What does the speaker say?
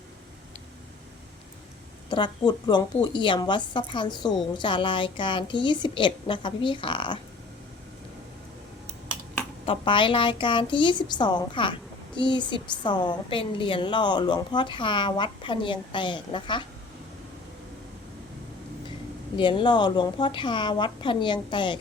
ตะกรุดหลวงปู่เอี่ยมวัดสะพานสูงจากรายการที่ 21 นะคะพี่ๆขา ต่อไปรายการที่ 22 ค่ะ 22 เป็นเหรียญหล่อหลวงพ่อทาวัดพะเนียงแตกนะคะ เหรียญหล่อหลวงพ่อทาวัดพะเนียงแตก